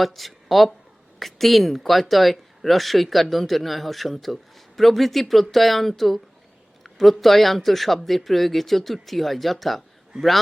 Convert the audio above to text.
অপ, ক্তিন, কয়তয় রস্বইকার দন্তে নয় হসন্ত প্রভৃতি প্রত্যয়ান্ত শব্দের প্রয়োগে চতুর্থী হয়, যথা।